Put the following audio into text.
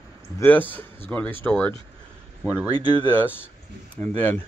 This is going to be storage. I'm going to redo this, and then